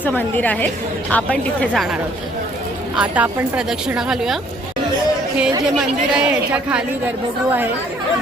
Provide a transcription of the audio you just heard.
मंदिर आहे, आपण तिथे जाणार आहोत. आता आपण प्रदक्षिणा घालूया. हे जे मंदिर आहे, ह्याच्या खाली गर्भगृह आहे.